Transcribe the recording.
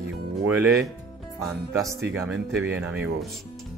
Y huele fantásticamente bien, amigos.